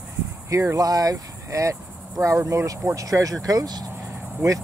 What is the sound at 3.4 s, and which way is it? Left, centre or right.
Speech, right.